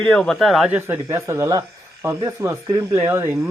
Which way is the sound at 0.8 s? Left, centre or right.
Right.